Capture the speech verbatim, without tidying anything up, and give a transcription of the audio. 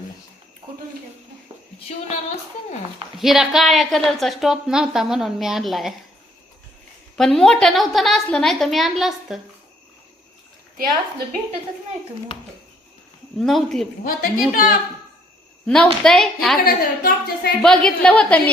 कुठून शिवणार असतं ना. हिरा काळ्या कलरचा स्टॉप नव्हता म्हणून मी आणलाय, पण मोठं नव्हतं ना असलं, नाही तर मी आणलं असतं. ते असलं भेटतच नाही तू मोठं. नव्हती. होतं की टॉप. नव्हतंय. इकडे टॉपच्या साईड. बघितलं होतं मी.